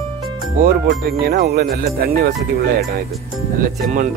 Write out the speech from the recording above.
போர் போட்டிங்கன்னா உங்களுக்கு நல்ல தண்ணி வசதி உள்ள இடம் இது. நல்ல செம்மண்.